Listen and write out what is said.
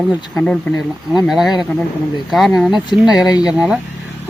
மருந்து வச்சு கண்ட்ரோல் பண்ணிடலாம். ஆனால் மிளகாயில் கண்ட்ரோல் பண்ண முடியாது. காரணம் என்னென்னா சின்ன இலைங்கிறனால.